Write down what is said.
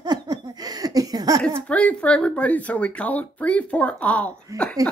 Yeah. It's free for everybody, so we call it free for all.